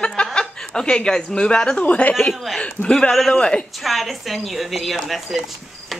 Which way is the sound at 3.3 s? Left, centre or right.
Centre.